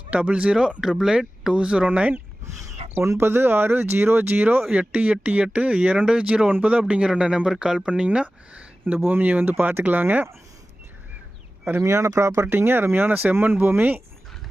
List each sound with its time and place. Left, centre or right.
0.1 s speech: right
0.8 s speech: centre
1.5 s speech: right
3.0 s speech: right
4.7 s speech: right
9.0 s speech: right
11.9 s speech: right
12.5 s speech: right
13.3 s speech: right